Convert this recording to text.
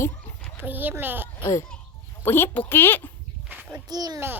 Puv ib me. Puv hib puv kib. Puv kib me.